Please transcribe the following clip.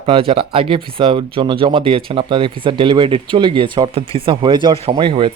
আপনারা যারা আগে ভিসার জন্য জমা দিয়েছেন, আপনাদের ভিসার ডেলিভারি ডেট চলে গিয়েছে, অর্থাৎ ভিসা হয়ে যাওয়ার সময় হয়েছে।